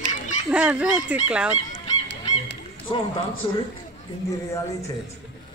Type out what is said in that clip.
Na, die geklaut. So, und dann zurück in die Realität.